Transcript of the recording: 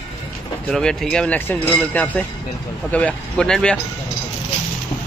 चलो भैया ठीक है, नेक्स्ट टाइम जरूर मिलते हैं आपसे। बिल्कुल। ओके भैया, गुड नाइट भैया।